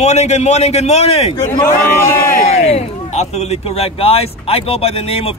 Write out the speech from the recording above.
Morning, good morning, good morning. Good morning. Absolutely correct, guys. I go by the name of